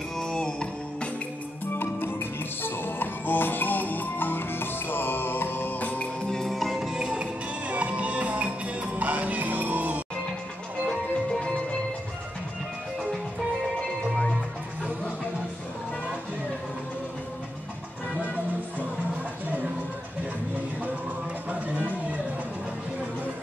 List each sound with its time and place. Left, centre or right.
0.2 s music: centre
1.7 s music: left
6.2 s music: centre
6.9 s music: centre
11.3 s music: centre
21.5 s music: right